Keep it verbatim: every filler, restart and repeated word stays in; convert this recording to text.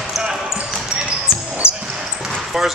Far as.